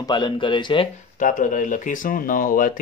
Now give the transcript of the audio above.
પાલન કરે છે. તો આ પ્રકારે લખીશું, ન હોવાથી.